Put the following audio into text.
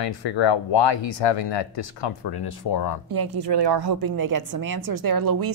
And figure out why he's having that discomfort in his forearm. Yankees really are hoping they get some answers there. Luis.